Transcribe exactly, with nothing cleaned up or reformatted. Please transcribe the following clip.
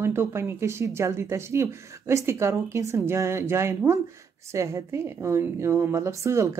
أنۍتو پنٛنہِ کٔشیٖرِ جلدی تشریٖف، أسۍ تہِ کَرو کینٛژھن جایَن ہُنٛد صحت، مطلب سٲل۔